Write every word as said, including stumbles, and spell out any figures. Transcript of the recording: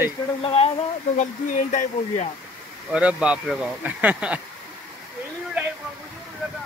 Status लगाया था तो गलती एल टाइप हो गया। अरे बाप रे बाप। L U type.